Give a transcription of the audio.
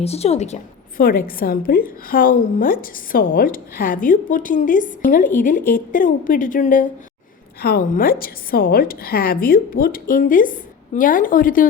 ചോദിക്കാം. For example, how much salt have you put in this? നിങ്ങൾ ഇതിൽ എത്ര ഉപ്പിട്ടിട്ടുണ്ട്? How much salt have you put in this? ഞാൻ ഒരു ദിവസം.